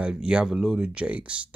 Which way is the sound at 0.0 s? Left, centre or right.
Centre.